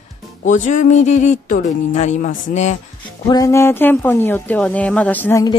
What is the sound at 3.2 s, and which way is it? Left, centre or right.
Speech, centre.